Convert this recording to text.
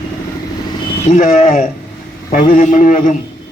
இந்த பகுதி முழுவதும்.